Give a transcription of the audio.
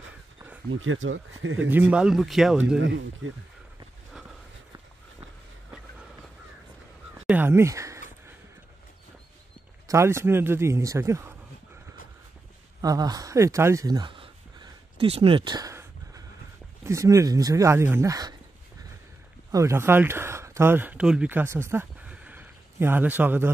मुखिया चोक, जिम्बाल मुखिया भन्छ नि। हामी 40 मिनट जति हिँडिसक्यो। ए 40 होइन, 30 मिनट, 30 मिनट हिँडिसक्यो, आधी घन्टा। अब ढकाल थर टोल विकास संस्था यहाँलाई स्वागत।